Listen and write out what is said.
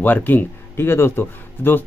Working, ठीक है दोस्तों। तो दोस्तों।